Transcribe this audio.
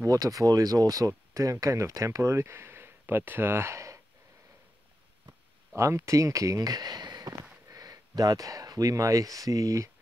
Waterfall is also kind of temporary, but I'm thinking that we might see